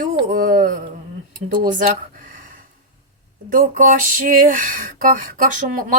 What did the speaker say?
Дозах до каші, кашу.